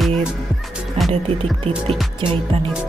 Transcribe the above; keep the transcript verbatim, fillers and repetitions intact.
Ada titik-titik jahitan itu.